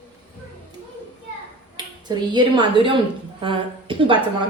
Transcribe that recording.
ചെറിയൊരു മധുരം പച്ചമുളക്.